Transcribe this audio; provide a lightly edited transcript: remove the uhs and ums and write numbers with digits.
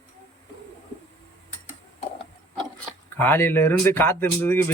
காலையில இருந்து காற்று இருந்ததுக்கு.